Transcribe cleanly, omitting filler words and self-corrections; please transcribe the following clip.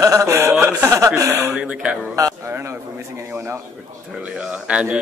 Pause. Who's holding the camera? I don't know if we're missing anyone out. We totally are. Andy.